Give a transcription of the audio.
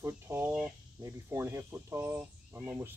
Foot tall, maybe 4.5 foot tall. I'm almost